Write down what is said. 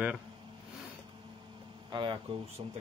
Ale ako už som tak